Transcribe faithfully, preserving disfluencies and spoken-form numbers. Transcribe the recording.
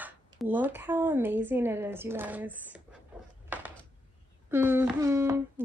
Look how amazing it is, you guys. Mm-hmm.